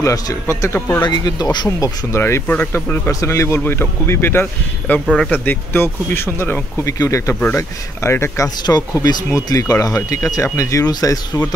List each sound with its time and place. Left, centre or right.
0.0 s a man's voice: left
1.0 s speech: left
1.8 s a man's voice: left
2.4 s speech: centre
3.1 s a man's voice: left
9.0 s speech: left